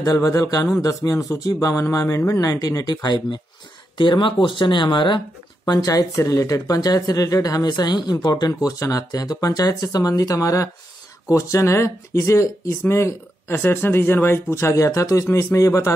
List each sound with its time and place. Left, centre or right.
0.0 s speech: left
4.0 s speech: left
5.9 s speech: left